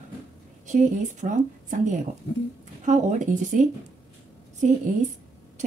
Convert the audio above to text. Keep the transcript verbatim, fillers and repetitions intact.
She is from San Diego. How old is she? She is.